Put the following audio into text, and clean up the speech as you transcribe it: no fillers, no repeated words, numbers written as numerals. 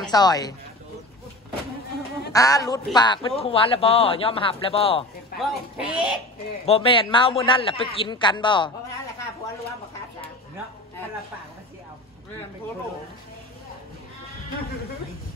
ซอย หลุดปากเป็นผัวแล้วบ่ ยอมฮับแล้วบ่ บ่แม่นเมามื้อนั้นแหละไปกินกันบ่ บ่แม่นละค่ะ ผัวรวมบ่ค่ะ เนาะ คันละปากมันสิเอา แม่นผัวหลง